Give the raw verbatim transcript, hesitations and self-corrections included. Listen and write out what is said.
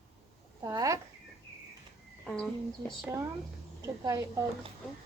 Tak. A. pięćdziesiąt. Czekaj, od.